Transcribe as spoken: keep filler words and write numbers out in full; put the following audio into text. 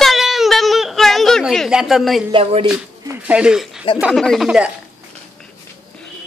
ഇല്ലാത്തൊന്നും ഇല്ല പൊടി എടി, ഇല്ലാത്തൊന്നും ഇല്ല.